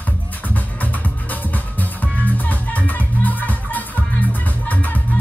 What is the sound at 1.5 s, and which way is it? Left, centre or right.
Music, left.